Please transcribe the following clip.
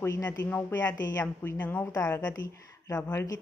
ꯀꯨꯏꯅꯗꯤ ꯉꯧꯕ ꯌꯥꯗꯦ, ꯌꯥꯝ ꯀꯨꯏꯅ ꯉꯧ ꯇꯥꯔꯒꯗꯤ ꯔꯕꯔꯒꯤ